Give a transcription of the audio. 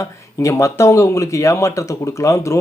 இங்கே மற்றவங்க உங்களுக்கு ஏமாற்றத்தை கொடுக்கலாம், துரோகம்.